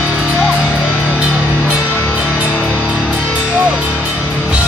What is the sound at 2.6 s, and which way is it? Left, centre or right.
Music, centre.